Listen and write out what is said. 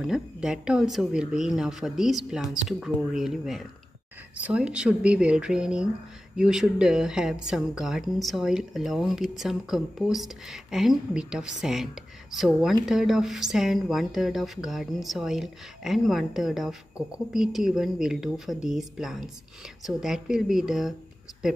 That also will be enough for these plants to grow really well. Soil should be well draining. You should have some garden soil along with some compost and bit of sand. So 1/3 of sand, 1/3 of garden soil and 1/3 of cocopeat even will do for these plants. So that will be the